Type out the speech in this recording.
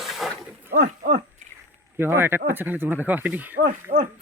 কীভাবে অ্যাটাক করছে খালি তোমরা দেখো হাতিটি।